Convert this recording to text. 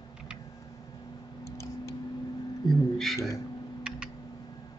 И уменьшаем.